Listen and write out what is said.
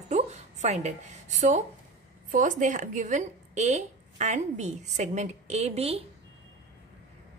To find it. So first they have given A and B, segment AB.